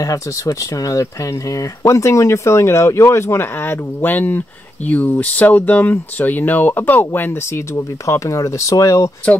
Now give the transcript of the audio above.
I have to switch to another pen here. One thing when you're filling it out, you always want to add when you sowed them, so you know about when the seeds will be popping out of the soil. So